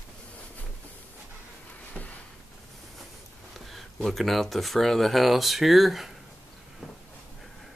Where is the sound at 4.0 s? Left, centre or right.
Centre.